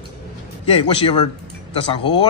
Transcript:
耶，我媳妇儿在上火。